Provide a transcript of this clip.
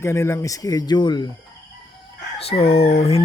Kanilang schedule. So,